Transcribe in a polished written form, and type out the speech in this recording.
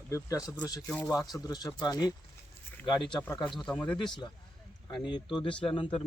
बिबट्या सदृश किंवा वाघ सदृश प्राणी गाडीच्या प्रकाश झोतामध्ये दिसला आणि तो दिसल्यानंतर.